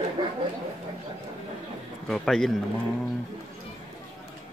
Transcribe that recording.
Ko pai in na mo.